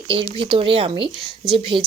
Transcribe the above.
এর ভিতরে আমি যে ভেজে